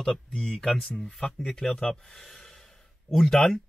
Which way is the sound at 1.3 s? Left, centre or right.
Centre.